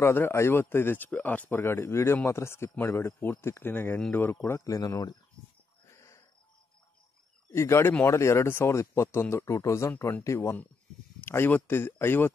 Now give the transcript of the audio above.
ಆದರೆ 55 HP horse power ಗಾಡಿ. Video ಮಾತ್ರ ಸ್ಕಿಪ್ ಮಾಡಬೇಡಿ, ಪೂರ್ತಿ ಕ್ಲೀನಾಗಿ ಎಂಡ್ವರೆಗೂ ಕೂಡ ಕ್ಲೀನಾಗಿ ನೋಡಿ. ಈ ಗಾಡಿ ಮಾಡೆಲ್ 2021, 2021, 55.